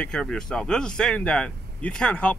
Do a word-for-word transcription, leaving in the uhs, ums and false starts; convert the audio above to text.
Take care of yourself. There's a saying that you can't help.